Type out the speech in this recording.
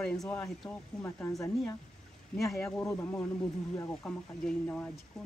Lawrence Wahĩto kuma Tanzania nĩ aheagwo rũtha mũno nĩ mũthuri agoka makajoina Wanjikũ.